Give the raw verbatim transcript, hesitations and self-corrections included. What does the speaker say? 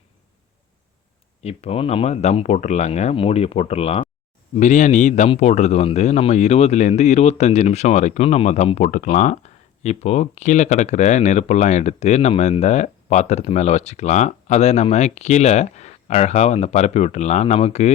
இப்போது நம்ம தம் போட்டுடலாங்க. மூடியை போட்டுடலாம். பிரியாணி தம் போடுறது வந்து நம்ம இருபதுலேருந்து இருபத்தஞ்சி நிமிஷம் வரைக்கும் நம்ம தம் போட்டுக்கலாம். இப்போது கீழே கிடக்கிற நெருப்பெல்லாம் எடுத்து நம்ம இந்த பாத்திரத்து மேலே வச்சுக்கலாம். அதை நம்ம கீழே அழகாக அந்த பரப்பி விட்டுடலாம். நமக்கு.